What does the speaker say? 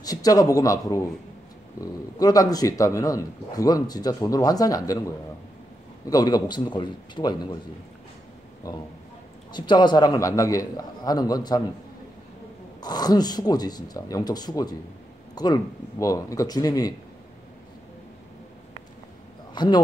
십자가 복음 앞으로 끌어당길 수 있다면은 그건 진짜 돈으로 환산이 안 되는 거야. 그러니까 우리가 목숨도 걸 필요가 있는 거지. 십자가 사랑을 만나게 하는 건 참 큰 수고지, 진짜. 영적 수고지. 그걸 뭐, 그러니까 주님이 한